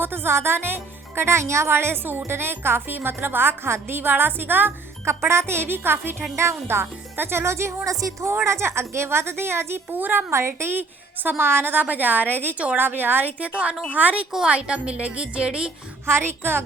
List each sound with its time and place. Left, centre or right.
0.0 s speech: right
5.0 s speech: right
6.3 s speech: right
11.7 s a woman's voice: right
13.5 s a woman's voice: right
16.0 s speech: right